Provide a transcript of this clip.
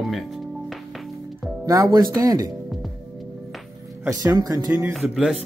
Notwithstanding, Hashem continues to bless